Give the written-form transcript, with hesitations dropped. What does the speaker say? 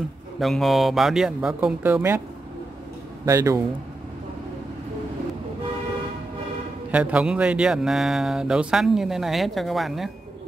Đồng hồ báo điện, báo công tơ mét đầy đủ. Hệ thống dây điện đấu sẵn như thế này hết cho các bạn nhé.